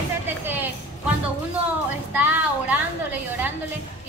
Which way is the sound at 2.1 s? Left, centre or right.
Centre.